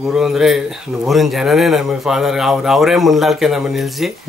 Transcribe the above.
ಗುರು ಅಂದರೆ ಊರಿನ ಜನನೇ ನಮಗೆ ಫಾದರ್. ಅವರೇ ಮುಂದಾಳ್ಕೆ ನಮ್ಮನ್ನು ನಿಲ್ಲಿಸಿ.